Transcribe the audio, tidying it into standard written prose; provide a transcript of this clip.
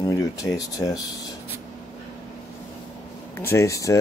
Let me do a taste test. Taste test.